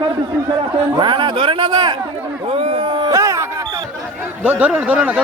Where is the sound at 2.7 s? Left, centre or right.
Right.